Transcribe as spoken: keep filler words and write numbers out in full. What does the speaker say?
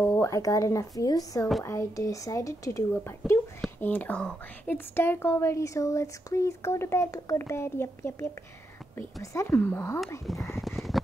I got enough views, so I decided to do a part two. And oh, it's dark already, so let's please go to bed, go to bed. Yep, yep, yep. Wait, was that a mob?